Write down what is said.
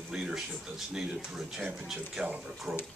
Leadership that's needed for a championship caliber